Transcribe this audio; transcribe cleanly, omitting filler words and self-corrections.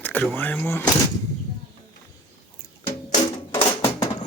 Відкриваємо.